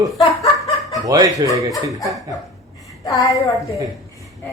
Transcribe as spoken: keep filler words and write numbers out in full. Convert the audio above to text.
বয়স হয়ে গেছে না। তাই বটে।